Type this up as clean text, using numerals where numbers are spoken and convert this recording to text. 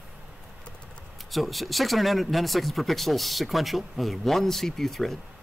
So 600 nanoseconds per pixel sequential. There's one CPU thread.